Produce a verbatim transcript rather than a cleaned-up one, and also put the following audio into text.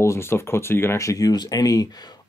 And stuff cut so you can actually use any